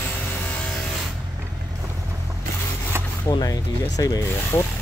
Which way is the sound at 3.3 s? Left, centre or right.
Left.